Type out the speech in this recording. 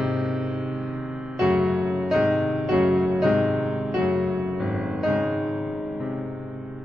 (no speech)